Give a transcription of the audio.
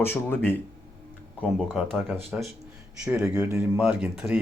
Koşullu bir combo kart arkadaşlar. Şöyle gördüğünüz margin 3.